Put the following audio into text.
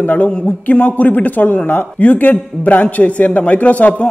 இருந்தாலும் முக்கியமாக குறிப்பிட்டு சொல்லணும்னா யூகே பிரான்ச்சை சேர்ந்த மைக்ரோசாஃப்ட்டும்.